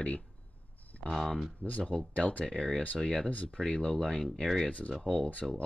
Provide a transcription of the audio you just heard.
This is a whole delta area, so yeah, this is pretty low-lying areas as a whole, so